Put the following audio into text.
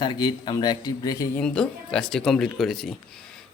Circuit আমরা active রেখে কিন্তু কাজটি কমপ্লিট করেছি।